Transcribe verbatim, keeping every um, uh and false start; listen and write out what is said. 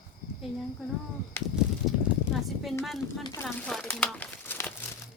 เป็นหยังก็เนาะ อาจสิเป็นมันมันฝรั่งทอดเด้อพี่น้อง